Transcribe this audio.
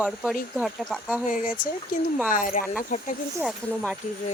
পরপরই ঘরটা পাকা হয়ে গেছে, কিন্তু রান্নাঘরটা কিন্তু এখনও মাটির।